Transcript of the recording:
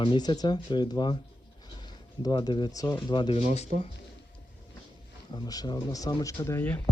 Місяця, то є 2, 2 900, 2 90. А ну ще одна самочка де є.